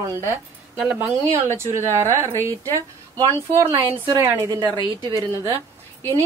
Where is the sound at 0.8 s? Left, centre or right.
Centre.